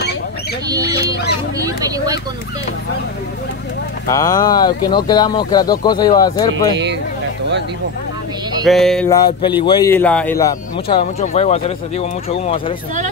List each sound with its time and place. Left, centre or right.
4.1 s a man's voice: centre
8.6 s a sound: centre
9.6 s a man's voice: centre